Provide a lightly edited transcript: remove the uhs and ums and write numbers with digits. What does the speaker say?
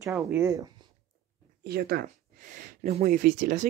Chao, video. Y ya está. No es muy difícil, así.